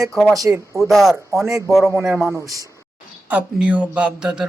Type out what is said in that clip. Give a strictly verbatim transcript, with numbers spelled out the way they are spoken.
ক্ষমাশীল, উদার, অনেক বড় মনের মানুষ। আপনিও বাপ দাদার।